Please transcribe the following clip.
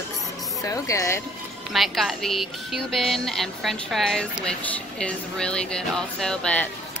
So good. Mike got the Cuban and French fries, which is really good also, but